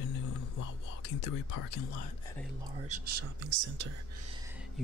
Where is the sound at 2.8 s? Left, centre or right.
Right.